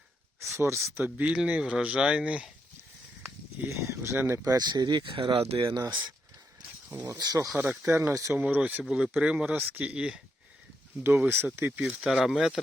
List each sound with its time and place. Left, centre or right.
0.5 s speech: right; by 2.5 s centre
3.7 s speech: right
4.4 s speech: right
5.5 s speech: right
6.9 s speech: right
7.9 s speech: right
8.4 s speech: right
8.8 s speech: centre
11.0 s speech: right
11.9 s speech: centre